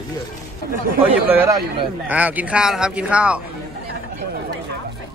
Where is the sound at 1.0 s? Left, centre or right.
Centre.